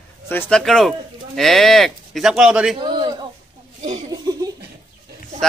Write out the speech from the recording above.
So start karo. Ek, hisab kora dori.